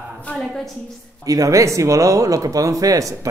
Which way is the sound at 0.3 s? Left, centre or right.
Left.